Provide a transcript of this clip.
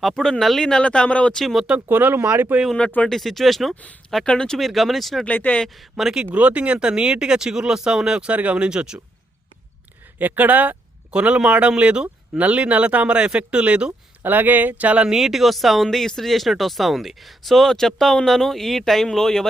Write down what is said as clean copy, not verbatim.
అప్పుడు నల్లి నల్ల తామర వచ్చి మొత్తం కొనలు మాడిపోయి ఉన్నటువంటి సిచ్యువేషను. అక్కడ నుంచి మీరు గమనించినట్లయితే మనకి గ్రోతింగ్ ఎంత నీట్గా చిగుర్లు వస్తూ ఉన్నాయో ఒకసారి గమనించవచ్చు. ఎక్కడ కొనలు మాడడం లేదు, నల్లి నల్ల తామర ఎఫెక్ట్ లేదు. అలాగే చాలా నీట్గా వస్తూ ఉంది, ఇస్త్రీ చేసినట్టు వస్తూ ఉంది. సో చెప్తా ఉన్నాను, ఈ టైంలో.